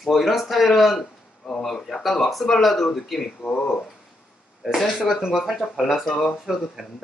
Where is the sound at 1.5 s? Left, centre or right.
Centre.